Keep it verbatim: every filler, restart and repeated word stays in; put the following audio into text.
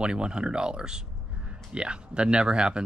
twenty-one hundred dollars. Yeah, that never happens.